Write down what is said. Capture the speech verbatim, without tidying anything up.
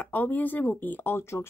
Obviously will be all drugs.